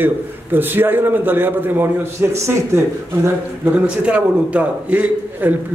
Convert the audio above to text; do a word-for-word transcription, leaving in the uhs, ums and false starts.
Pero sí hay una mentalidad de patrimonio, sí existe, lo que no existe es la voluntad y el